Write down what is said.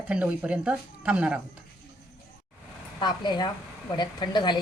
थंड होईपर्यंत थांबणार आहोत. आता आपल्या ह्या वड्यात थंड झालेल्या.